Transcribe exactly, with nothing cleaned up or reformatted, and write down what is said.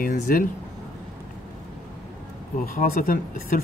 ينزل، وخاصة الثلث.